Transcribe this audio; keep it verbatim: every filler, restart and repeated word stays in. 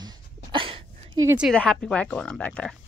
You can see the happy whack going on back there.